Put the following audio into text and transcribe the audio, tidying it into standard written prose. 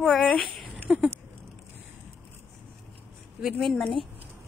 Win-win man eh.